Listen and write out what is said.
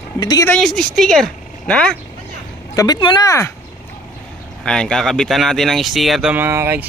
Bidikitan niyo yung sticker. Na? Kabit mo na. Ayan, kakabitan natin ng sticker to mga.